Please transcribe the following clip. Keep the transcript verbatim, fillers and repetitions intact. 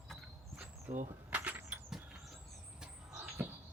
Ito.